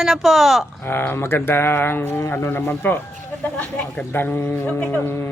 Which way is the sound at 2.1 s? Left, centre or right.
Left.